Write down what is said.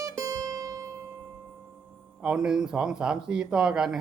เอา 1 2 3 4 ต่อกัน